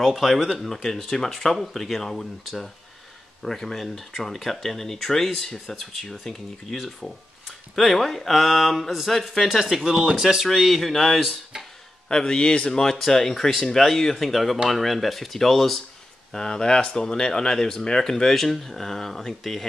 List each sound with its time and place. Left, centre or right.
0.0 s speech: centre
0.6 s speech: centre
10.5 s speech: centre
12.1 s speech: centre
16.3 s speech: centre